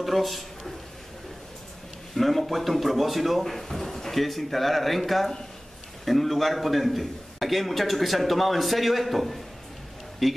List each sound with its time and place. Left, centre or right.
0.0 s speech: centre
2.1 s a man's voice: centre